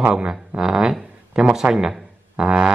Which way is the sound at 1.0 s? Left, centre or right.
Centre.